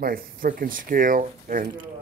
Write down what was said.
My freaking scale and.